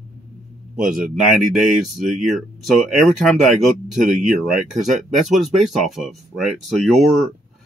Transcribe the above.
Was it 90 days a year? So every time that I go to the year, right? Because that's what it's based off of, right? So your